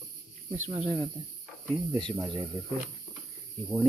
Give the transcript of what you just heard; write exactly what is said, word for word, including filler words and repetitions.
Δεν συμμαζεύεται. Τι δεν συμμαζεύεται. Οι γονείς.